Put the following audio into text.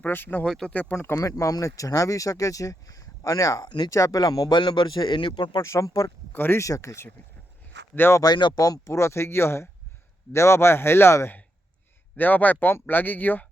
પ્રશ્ન હોય તો તે પણ કમેન્ટમાં અમને જણાવી શકે છે અને નીચે આપેલા મોબાઈલ નંબર છે એની ઉપર પણ સંપર્ક કરી શકે છે. દેવાભાઈનો પંપ પૂરો થઈ ગયો છે. દેવાભાઈ હેલાવે. દેવાભાઈ, પંપ લાગી ગયો.